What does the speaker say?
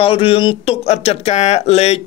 ល់រឿងទុកឥតចាត់ការលេខ។